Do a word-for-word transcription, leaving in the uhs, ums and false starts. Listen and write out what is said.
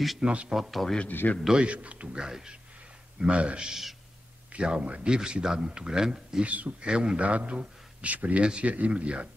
Isto não se pode talvez dizer dois Portugais, mas que há uma diversidade muito grande, isso é um dado de experiência imediata.